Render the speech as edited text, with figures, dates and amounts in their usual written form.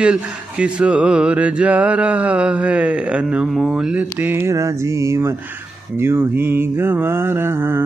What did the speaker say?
किस ओर जा रहा है, अनमोल तेरा जीवन यूं ही गंवा रहा।